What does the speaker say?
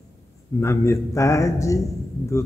Na metade do